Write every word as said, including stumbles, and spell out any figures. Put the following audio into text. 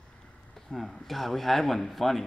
Oh, God, we had one funny.